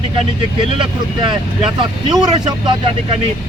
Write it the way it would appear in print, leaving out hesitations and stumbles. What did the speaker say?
ठिकाणी जे केलेलं कृत्य आहे, याचा तीव्र शब्दात या ठिकाणी.